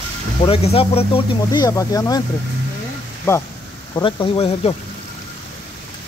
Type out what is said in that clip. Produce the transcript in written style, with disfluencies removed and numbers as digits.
Por el que sea por estos últimos días, para que ya no entre. Sí. Va, correcto, así voy a hacer yo.